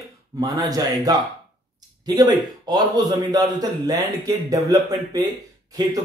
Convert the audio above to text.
माना जाएगा। ठीक है भाई। और वो जमींदार जो थे लैंड के डेवलपमेंट पे, खेतों।